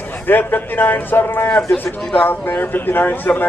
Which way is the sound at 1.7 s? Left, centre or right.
Centre.